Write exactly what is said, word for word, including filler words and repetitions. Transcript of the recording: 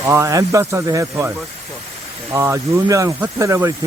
아, 앰버서더 호텔. 아, 유명한 호텔을.